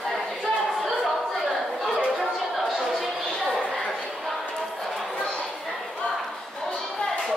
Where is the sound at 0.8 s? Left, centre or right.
Centre.